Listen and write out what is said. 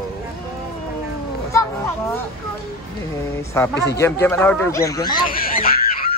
Yes, happy si Jem. Jem, ano order, Jem? Jem?